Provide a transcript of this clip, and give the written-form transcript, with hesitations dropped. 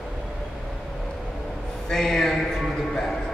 Fan through the back.